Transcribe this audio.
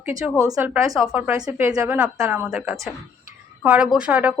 কিছু wholesale price, offer প্রাইসে পেয়ে যাবেন আপনারা আমাদের কাছে। ঘরে বসে অর্ডার।